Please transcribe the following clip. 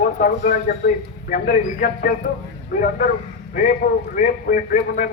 తగ్గుతుందని చెప్పి మీ అందరికీ విజ్ఞప్తి చేస్తూ, మీరందరూ రేపు రేపు రేపు మేము.